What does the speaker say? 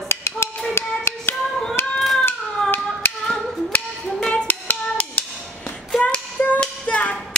Hoping that you're someone who loves me, makes my body. Da, da, da.